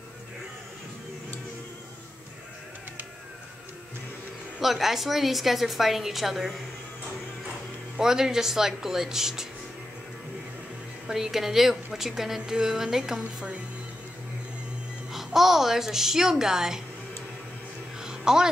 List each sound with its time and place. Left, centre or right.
4.6 s a woman's voice: centre
8.0 s a woman's voice: centre
11.1 s a woman's voice: centre
15.1 s a woman's voice: centre
18.0 s a sound: centre